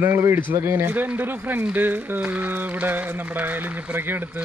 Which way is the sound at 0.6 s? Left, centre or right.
Right.